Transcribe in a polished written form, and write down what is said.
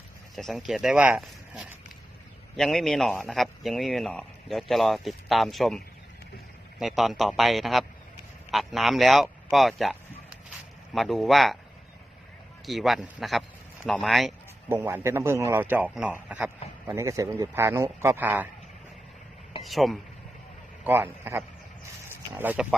จะสังเกตได้ว่า ยังไม่มีหน่อนะครับ ยังไม่มีหน่อ เดี๋ยวจะรอติดตามชม ในตอนต่อไปนะครับ อัดน้ำแล้วก็จะ มาดูว่า กี่วันนะครับ หน่อไม้บงหวานเพชรน้ำผึ้งของเราจะออกหน่อนะครับ วันนี้เกษตรบัณฑิตพานุก็พา ชม ก่อนนะครับ เราจะปล่อย